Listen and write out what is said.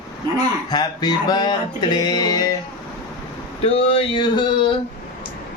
Happy birthday to you.